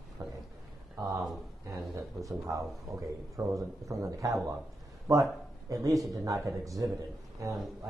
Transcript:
Okay. And it was somehow, okay, thrown in the catalog. But at least it did not get exhibited. And I